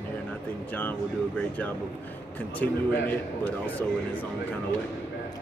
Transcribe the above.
Here, and I think John will do a great job of continuing it, but also in his own kind of way.